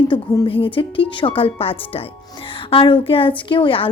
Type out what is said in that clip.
কিন্তু ঘুম ভেঙেছে ঠিক সকাল 5টায়। আর ওকে আজকে ওই আলু।